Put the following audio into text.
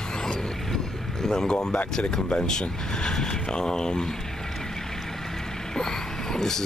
And I'm going back to the convention. This